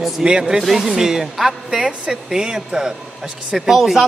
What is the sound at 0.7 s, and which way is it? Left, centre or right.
Speech, centre.